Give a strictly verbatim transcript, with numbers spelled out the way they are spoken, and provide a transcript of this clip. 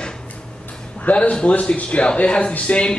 That is ballistics gel. It has the same